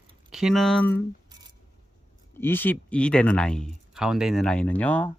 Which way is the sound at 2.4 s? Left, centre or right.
Centre.